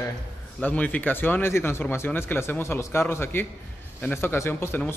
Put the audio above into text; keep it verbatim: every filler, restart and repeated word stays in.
Las modificaciones y transformaciones que le hacemos a los carros aquí. En esta ocasión pues tenemos